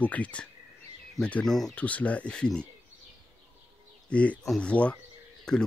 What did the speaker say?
Hypocrite. Maintenant, tout cela est fini. Et on voit que le